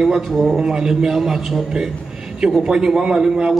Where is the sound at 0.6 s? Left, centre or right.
Centre.